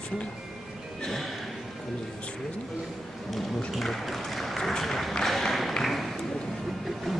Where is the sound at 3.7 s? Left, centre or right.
Centre.